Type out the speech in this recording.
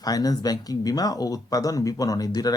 Finance, banking, বীমা ও উৎপাদন বিপণন, এই দুইটার।